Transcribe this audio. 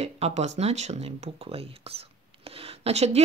Обозначенный буквой X. Значит,